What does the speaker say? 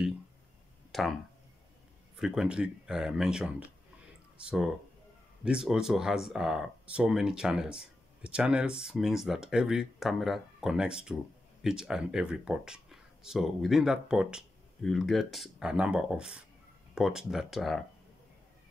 Term frequently mentioned. So this also has so many channels. The channels means that every camera connects to each and every port. So within that port, you will get a number of ports that